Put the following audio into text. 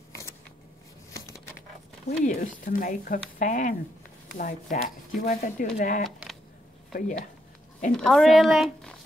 We used to make a fan like that. Do you ever do that for you? In the Oh, really?